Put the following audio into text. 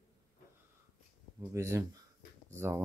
Bu bizim zalın.